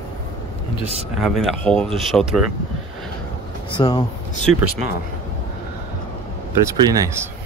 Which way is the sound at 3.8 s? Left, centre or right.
Centre.